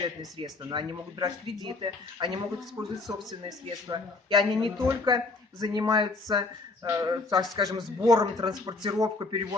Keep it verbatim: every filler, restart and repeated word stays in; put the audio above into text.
Средства, но они могут брать кредиты, они могут использовать собственные средства. И они не только занимаются, э, так скажем, сбором, транспортировкой, перевозкой.